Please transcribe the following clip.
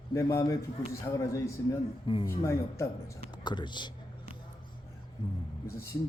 내 마음의 불꽃이 사그라져 있으면 희망이 없다고 그러잖아. 그렇지. 그래서.